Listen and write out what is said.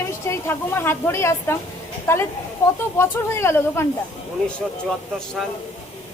আমি সেই ঠাকুমার হাত ধরেই আসতাম। তাহলে কত বছর হয়ে গেল দোকানটা? 1974 সাল।